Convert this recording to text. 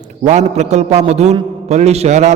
वान प्रकल्पामधून परळी शहराला.